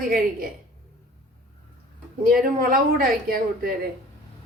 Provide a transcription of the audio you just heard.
കഴിക്കാൻ. ഇനി ഒരു മുളക് കൂടെ വയ്ക്കാം കൂട്ടുകാരെ.